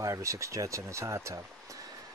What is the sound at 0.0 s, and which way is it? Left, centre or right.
Speech, right.